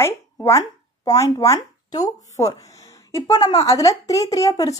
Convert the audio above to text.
5 1.1 2 4. இப்போ நம்ம அதில் 3 3 பிரிச்சு.